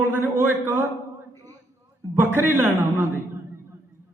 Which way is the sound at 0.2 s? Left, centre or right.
Right.